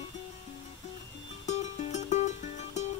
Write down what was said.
(no speech)